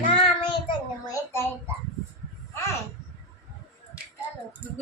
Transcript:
না, আমি এটা নেবো, এটা এটা। হ্যাঁ, চলো।